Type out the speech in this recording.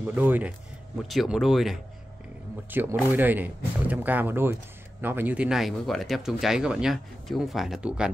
Một đôi này, 1 triệu một đôi này, 1 triệu một đôi đây này, 600k một đôi. Nó phải như thế này mới gọi là tép chống cháy các bạn nhá, chứ không phải là tụ càn.